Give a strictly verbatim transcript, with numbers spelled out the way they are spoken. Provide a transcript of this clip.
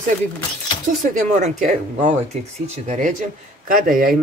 Sebi, što sad ja moram ke, ove keksiće da ređam, kada ja imam